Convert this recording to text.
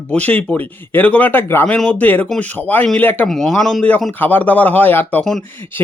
বসেই পড়ি। এরকম একটা গ্রামের মধ্যে এরকম সবাই মিলে একটা মহানন্দে যখন খাবার দাবার হয়, আর তখন।